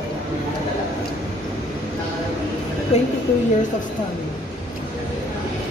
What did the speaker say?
22 years of stunning.